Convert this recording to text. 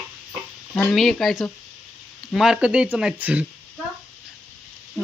आणि मी ऐकायचं मार्क द्यायचं नाही सर. का?